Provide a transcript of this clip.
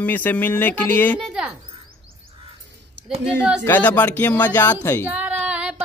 Mummy से मिलने के लिए। देखिए दोस्तों, कहता बड़की अम्मा जात है। जा रहा है।